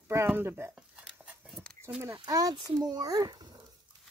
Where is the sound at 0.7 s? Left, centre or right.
Centre.